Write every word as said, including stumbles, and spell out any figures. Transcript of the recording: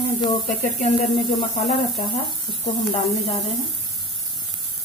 जो पैकेट के अंदर में जो मसाला रहता है उसको हम डालने जा रहे हैं।